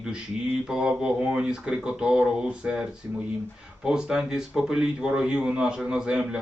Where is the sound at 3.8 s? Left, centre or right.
Centre.